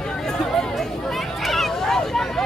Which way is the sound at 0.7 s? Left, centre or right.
Centre.